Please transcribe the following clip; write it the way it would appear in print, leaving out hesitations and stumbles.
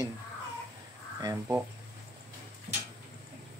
Ayan po.